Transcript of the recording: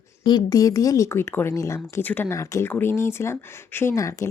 Hit দিয়ে দিয়ে liquid করে নিলাম। কিছুটা নারকেল কুড়িয়ে নিয়েছিলাম, সেই নারকেল।